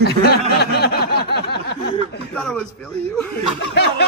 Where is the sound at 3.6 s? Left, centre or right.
Left.